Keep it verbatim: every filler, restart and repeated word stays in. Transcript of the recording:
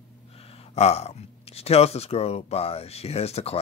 Um, she tells this girl bye. She heads to class.